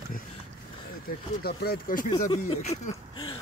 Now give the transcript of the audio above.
Ta kurwa prędkość mnie zabije.